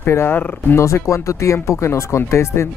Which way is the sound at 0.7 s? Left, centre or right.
Left.